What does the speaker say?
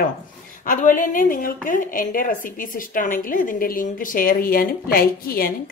അതുപോലെ തന്നെ നിങ്ങൾക്ക് എൻ്റെ റെസിപ്പീസ് ഇഷ്ടമാണെങ്കിൽ ഇതിൻ്റെ ലിങ്ക് ഷെയർ ചെയ്യാനും ലൈക്ക് ചെയ്യാനും.